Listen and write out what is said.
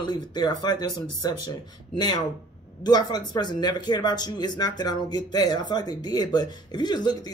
Leave it there. I feel like there's some deception. Now, do I feel like this person never cared about you? It's not that I don't get that. I feel like they did, but if you just look at these